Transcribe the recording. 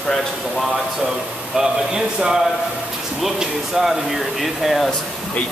Scratches a lot. So, but inside, just looking inside of here, it has a